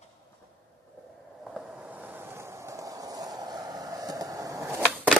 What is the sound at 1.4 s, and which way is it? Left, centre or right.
Train, centre.